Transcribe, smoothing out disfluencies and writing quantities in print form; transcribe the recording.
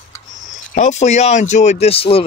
Hopefully y'all enjoyed this little